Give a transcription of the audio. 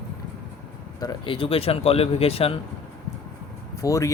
तर education qualification 4.